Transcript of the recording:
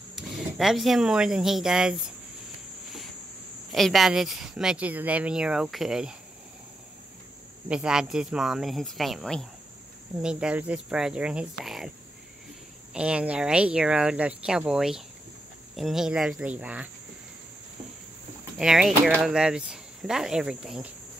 Loves him more than he does. About as much as 11-year-old could. Besides his mom and his family. And he loves his brother and his dad. And our 8-year-old loves Cowboy. And he loves Levi. And our 8-year-old loves about everything.